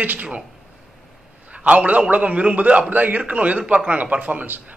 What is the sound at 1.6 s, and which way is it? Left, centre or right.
A man's voice, right.